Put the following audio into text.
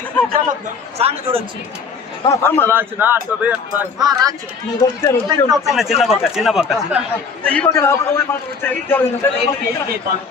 Song చూడొచ్చు. అట్లా రాసిన అట్లా పోయి అట్లా రాసిన. చిన్న చిన్న బొక్క, చిన్న బొక్క, చిన్న. ఈ పక్క.